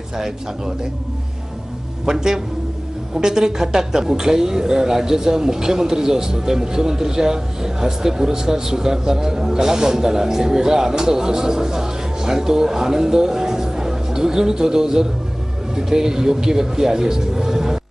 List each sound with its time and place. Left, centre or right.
2.0 s speech: centre